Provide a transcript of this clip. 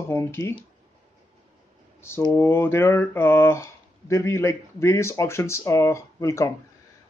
Home key. So there'll be like various options will come.